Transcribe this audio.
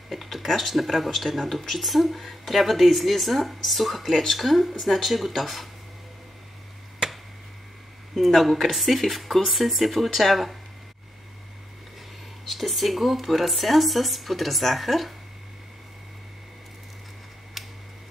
Ето така ще направя още една дупчица. Трябва да излиза суха клечка, значи е готов. Много красив и вкусен се получава. Ще си го поръся с пудра захар.